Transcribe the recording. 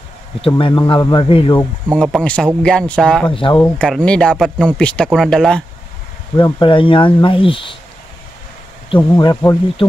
Ito may mga mabilog. Mga pangsahog yan sa Pangsahog. Karni, dapat nung pista ko nadala. Kulang pala niyan, mais. Itong rapol, itong.